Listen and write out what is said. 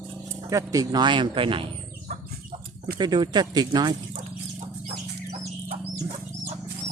เจ้าติ๊กน้อยมันไปไหน มันไปดูเจ้าติ๊กน้อย